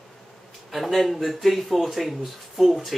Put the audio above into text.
And then the D14 was 40.